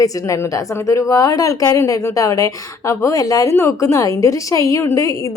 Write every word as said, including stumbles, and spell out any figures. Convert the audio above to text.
വെച്ചിട്ടുണ്ടായിരുന്നു കേട്ടോ. ആ സമയത്ത് ഒരുപാട് ആൾക്കാരുണ്ടായിരുന്നു കേട്ടോ അവിടെ. അപ്പോൾ എല്ലാവരും നോക്കുന്നു, അതിന്റെ ഒരു ഷൈ ഉണ്ട്. ഇത്.